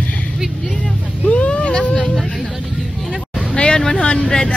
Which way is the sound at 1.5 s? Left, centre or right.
Centre.